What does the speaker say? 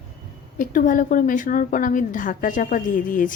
একটু ভালো করে মেশানোর পর আমি ঢাকা চাপা দিয়ে দিয়েছি।